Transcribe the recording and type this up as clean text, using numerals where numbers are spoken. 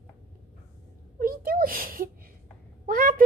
What are you doing? What happened?